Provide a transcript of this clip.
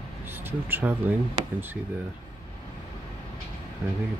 Still traveling. You can see the, I think.